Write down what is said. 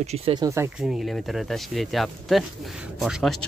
388 ming kilometrni tashkil etyapti. Boshqa.